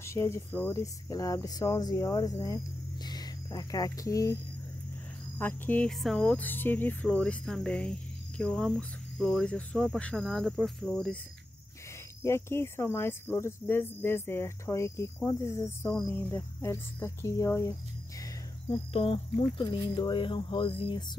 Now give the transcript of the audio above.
Cheia de flores, ela abre só 11 horas, né? Pra cá aqui. Aqui são outros tipos de flores também, que eu amo flores, eu sou apaixonada por flores. E aqui são mais flores do deserto. Olha aqui quantas são lindas. Essa daqui, olha, um tom muito lindo, olha, um rosinha.